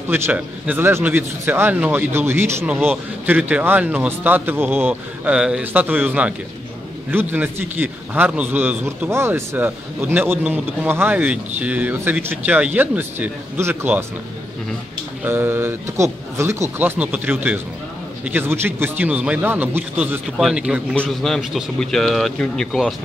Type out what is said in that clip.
Плече, незалежно від соціального, ідеологічного, територіального, статевої ознаки. Люди настільки гарно згуртувалися, одне одному допомагають. І оце відчуття єдності дуже класне. Такого великого класного патріотизму, яке звучить постійно з Майдану, будь-хто з виступальників. Нет, ну, мы же знаем, что события отнюдь не классные.